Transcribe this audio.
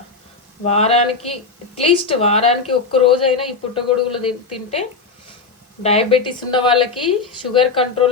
వారానికి అట్లీస్ట్ వారానికి ఒక్క రోజైనా ఈ పుట్టగొడుగులు తింటే డయాబెటీస్ ఉన్న వాళ్ళకి షుగర్ కంట్రోల్.